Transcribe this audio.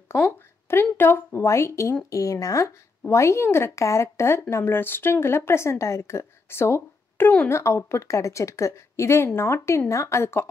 Print of Y இன் ஏனா ஒய்ங்கிற character நம்மளோட ஸ்ட்ரிங்கில் present ஆயிருக்கு. ஸோ ட்ரூன்னு அவுட்புட் கிடச்சிருக்கு. இதே நாட் இன்னா அதுக்கு